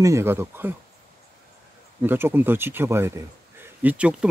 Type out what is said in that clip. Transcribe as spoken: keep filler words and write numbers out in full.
얘가 더 커요. 그러니까 조금 더 지켜봐야 돼요. 이쪽도.